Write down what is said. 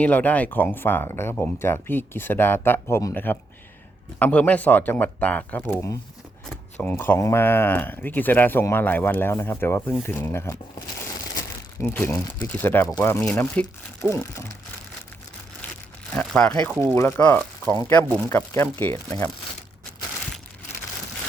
นี่เราได้ของฝากนะครับผมจากพี่กฤษดาตะพรมนะครับ อำเภอแม่สอดจังหวัดตากครับผม ส่งของมาพี่กฤษดาส่งมาหลายวันแล้วนะครับ แต่ว่าเพิ่งถึงนะครับ เพิ่งถึงพี่กฤษดาบอกว่ามีน้ำพริกกุ้ง ฝากให้ครูแล้วก็ของแก้มบุ๋มกับแก้มเกตนะครับ